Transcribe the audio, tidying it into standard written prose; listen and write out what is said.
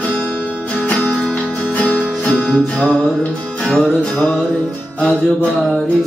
শুধু ঝড় ঝড় ঝরে আজ বাড়ি।